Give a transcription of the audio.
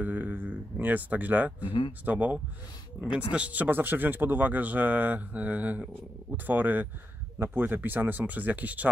nie jest tak źle z tobą. Więc też trzeba zawsze wziąć pod uwagę, że utwory na płytę pisane są przez jakiś czas.